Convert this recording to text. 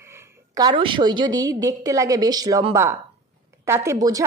কারো সই যদি দেখতে লাগে বেশ লম্বা, তাতে বোঝা।